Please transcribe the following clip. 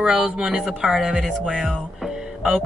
Rose one is a part of it as well.